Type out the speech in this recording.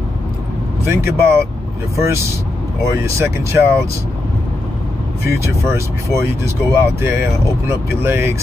Think about your first or your second child's future first before you just go out there and open up your legs.